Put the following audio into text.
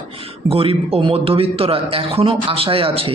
গরিব ও মধ্যবিত্তরা এখনও আশায় আছে।